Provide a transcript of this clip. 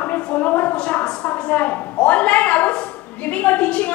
आमी फॉलोवर कशें आसपाक जाय. Online, I was giving a teaching.